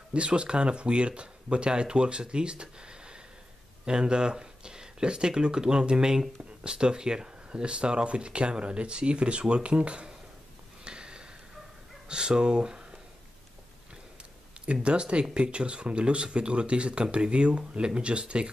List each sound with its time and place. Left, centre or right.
0.1 s speech: right
10.8 s a sound: right
12.1 s speech: right
14.7 s speech: right